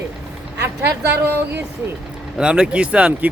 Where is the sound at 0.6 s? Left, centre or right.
Right.